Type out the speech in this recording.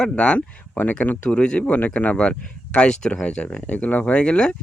ধান অনেকখানি তুর হয়ে যাবে, অনেকখানি আবার কাইস্তর হয়ে যাবে। এগুলো হয়ে গেলে।